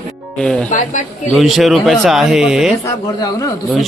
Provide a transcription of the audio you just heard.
हे 200 रुपयाचं आहे हे. 200.